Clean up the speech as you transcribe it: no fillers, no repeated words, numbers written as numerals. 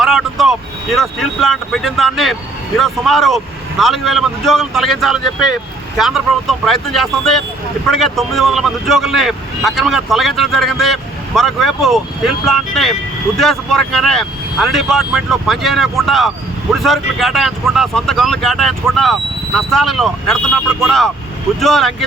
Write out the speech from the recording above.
పోరాటంతో ఈరోజు steel plant పెట్టిన దాన్ని ఈరోజు సుమారు 4000 మంది ఉద్యోగులను తొలగించాలని చెప్పి కేంద్ర ప్రభుత్వం ప్రయత్నం చేస్తుంది. ఇప్పటికే 900 మంది ఉద్యోగుల్ని అక్రమంగా తొలగించడం జరిగింది. మరొక వైపు స్టీల్ ప్లాంట్ని ఉద్దేశపూర్వకంగానే అన్ని డిపార్ట్మెంట్లు పనిచేయకుండా, ముడి సరుకులు కేటాయించకుండా, సొంత గనులు కేటాయించకుండా నష్టాలలో నెడుతున్నప్పుడు కూడా ఉద్యోగులు.